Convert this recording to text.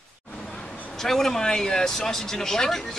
Try one of my sausage in a blanket.